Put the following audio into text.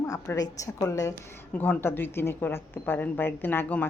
আপনারা ইচ্ছা করলে ঘন্টা 2-3 করে রাখতে পারেন বা একদিন আগেও।